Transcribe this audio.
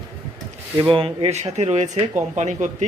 এবং এর সাথে রয়েছে কোম্পানি কর্তৃক।